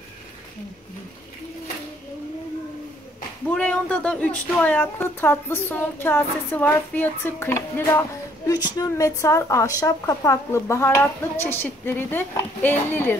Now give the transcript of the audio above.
Bu reyonda da üçlü ayaklı tatlı sunum kasesi var. Fiyatı 40 lira. Üçlü metal ahşap kapaklı baharatlık çeşitleri de 50 lira.